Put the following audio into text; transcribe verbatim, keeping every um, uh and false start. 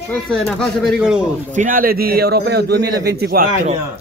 Questa è una fase pericolosa. Finale di Europeo duemilaventiquattro.